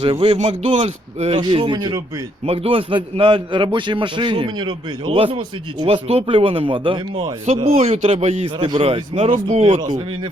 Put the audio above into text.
Ви в Макдональдс їздите? Та що мені робити? Макдональдс на робочій машині. Та що мені робити? Голодному сидіти чи У вас що? топлива нема, да? Немає, З собою треба їсти брати, Хорошо, візьму на наступний раз. роботу. Ви мені не